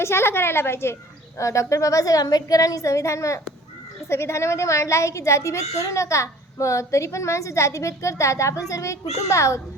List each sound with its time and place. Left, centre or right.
0.0 s a child's voice: left